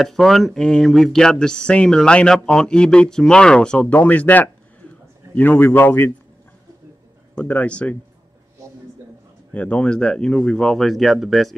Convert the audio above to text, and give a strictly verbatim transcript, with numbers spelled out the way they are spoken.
Fun, and we've got the same lineup on eBay tomorrow, so don't miss that. You know we've always, what did I say? Yeah, don't miss that. You know we've always got the best.